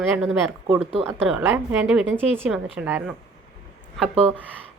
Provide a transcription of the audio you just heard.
2-3 പേർക്ക് കൊടുത്തു, അത്രയേ ഉള്ളേ. പിന്നെ എന്റെ വീട്ടിൽ നിന്ന് ചേച്ചി വന്നിട്ടുണ്ടായിരുന്നു. അപ്പോൾ.